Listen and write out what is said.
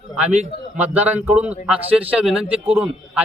आम्ही मतदारांकडून अक्षरशः विनंती करून.